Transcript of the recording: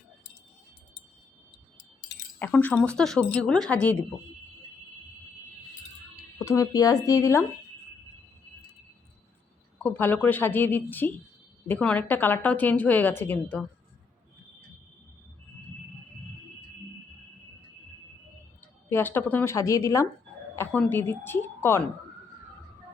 এখন সমস্ত সবজিগুলো সাজিয়ে দিব। প্রথমে পেঁয়াজ দিয়ে দিলাম, খুব ভালো করে সাজিয়ে দিচ্ছি। দেখুন অনেকটা কালারটাও চেঞ্জ হয়ে গেছে কিন্তু। পেঁয়াজটা প্রথমে সাজিয়ে দিলাম, এখন দিয়ে দিচ্ছি কর্ন।